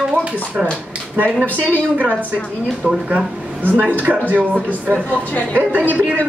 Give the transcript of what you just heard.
Оркестра. Наверное, все ленинградцы и не только знают кардиооркестра. Это непрерывно.